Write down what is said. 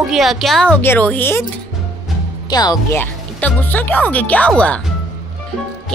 हो गया, क्या हो गया रोहित, क्या हो गया? इतना गुस्सा क्यों हो गया, क्या हुआ?